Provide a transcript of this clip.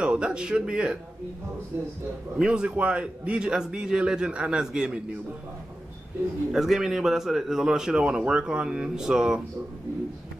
Yo, that should be it. Music wise, DJ as DJ Legend and as Gaming Noob. As Gaming Noob, but that's there's a lot of shit I want to work on. So.